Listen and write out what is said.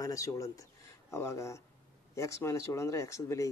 Minus 7 ಅಂತ. ಅವಾಗ X minus 7 ಅಂದರೆ ಎಕ್ಸ್ ಬೆಲೆ.